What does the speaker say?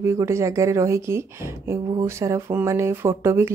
ବି ଗୋଟେ ଜାଗାରେ ରହିକି ବହୁତ ସାରା ମାନେ ଫଟୋ ବି।